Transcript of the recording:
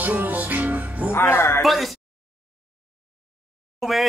All right. Fuck this man.